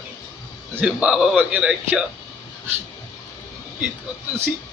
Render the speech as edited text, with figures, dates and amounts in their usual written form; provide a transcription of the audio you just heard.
যে মা বাবাকে রাখা ঈদ করতেছি।